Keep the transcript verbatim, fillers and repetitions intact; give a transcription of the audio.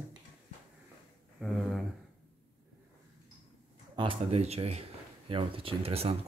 Uh, asta de aici e. Ia uite ce interesant.